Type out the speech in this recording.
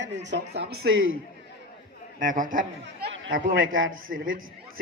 1 2 3 4นะของท่าน ผู้อำนวยการศิริวิทย์